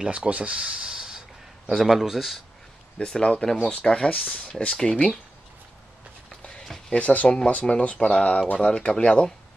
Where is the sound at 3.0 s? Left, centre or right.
Left.